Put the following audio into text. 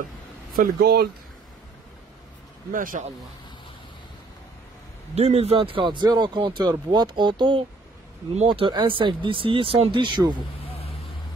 في ال gold ما شاء الله. 2024، zéro compteur، boîte auto، ال moteur 1.5 dCi، 110 chevaux.